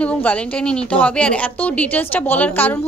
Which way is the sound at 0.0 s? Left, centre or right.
Centre.